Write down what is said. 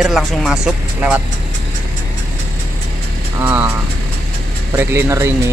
Langsung masuk lewat brake cleaner ini.